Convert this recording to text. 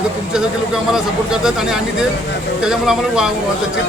तुमच्यासारखे लोक आम्हाला सपोर्ट करतात आणि आम्ही ते त्याच्यामुळे आम्हाला त्याची.